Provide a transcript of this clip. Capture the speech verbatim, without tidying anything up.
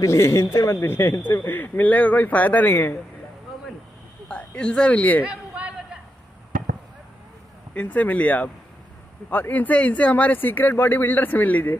मिलिए, इनसे मत मिलिए, इनसे मिलने का कोई फायदा नहीं है। इनसे मिलिए, इनसे मिलिए आप, और इनसे इनसे हमारे secret body builder से मिल लीजिए।